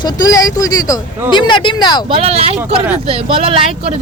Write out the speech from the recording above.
তুলে তুলছি তো। ডিম দাও, ডিম দাও। বলো লাইক করে দিতে, বলো লাইক করে।